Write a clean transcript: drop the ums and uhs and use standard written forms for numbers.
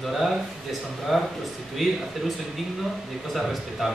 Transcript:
Deshonrar, prostituir, hacer uso indigno de cosas respetables.